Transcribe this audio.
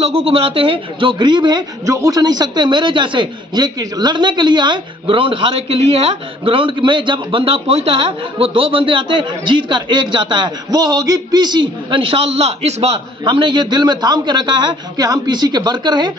लोगों को बनाते हैं जो गरीब हैं, जो उठ नहीं सकते मेरे जैसे, ये लड़ने के लिए आए, ग्राउंड हर एक के लिए है। ग्राउंड में जब बंदा पहुंचता है वो दो बंदे आते हैं, जीत कर एक जाता है, वो होगी पीसी इंशाअल्लाह। इस बार हमने ये दिल में थाम के रखा है कि हम पीसी के वर्कर हैं।